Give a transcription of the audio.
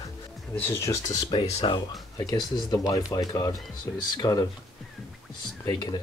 This is just to space out. I guess this is the Wi-Fi card, so it's kind of making it.